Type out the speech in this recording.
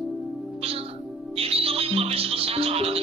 बुझ्नु त? यदि तपाईँ परमेश्वरको साँचो आराधक।